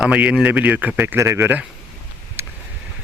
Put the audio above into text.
Ama yenilebiliyor köpeklere göre.